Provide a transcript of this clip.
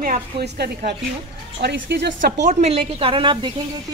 मैं आपको इसका दिखाती हूँ। और इसकी जो सपोर्ट मिलने के कारण आप देखेंगे कि।